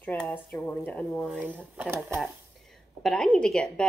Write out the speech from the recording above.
Stressed or wanting to unwind. I like that. But I need to get better.